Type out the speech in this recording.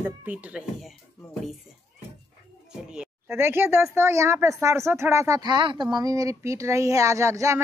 तो पीट रही है मुंगड़ी से। चलिए तो देखिए दोस्तों, यहाँ पे सरसों थोड़ा सा था तो मम्मी मेरी पीट रही है। आज अगजा में।